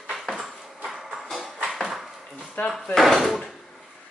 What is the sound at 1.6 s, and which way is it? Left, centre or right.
Dog, centre.